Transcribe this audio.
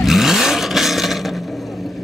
(no speech)